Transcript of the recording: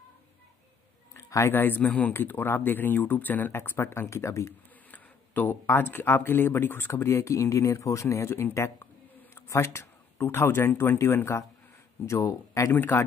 Hi guys, मैं हूं अंकित और आप देख रहे हैं YouTube channel expert अंकित अभी। तो आज आपके लिए बड़ी खुशखबरी है कि Indian air force ने जो इंटेक फर्स्ट 2021 का जो एडमिट कार्ड।